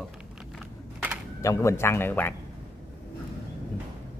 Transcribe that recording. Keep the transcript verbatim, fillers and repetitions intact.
Trong cái bình xăng này các bạn.